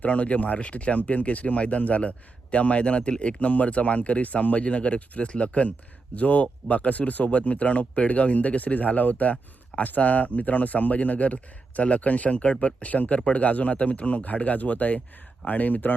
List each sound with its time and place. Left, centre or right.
0.0 s speech: left